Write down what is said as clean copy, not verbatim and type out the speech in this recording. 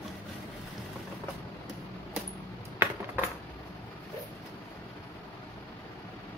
(no speech)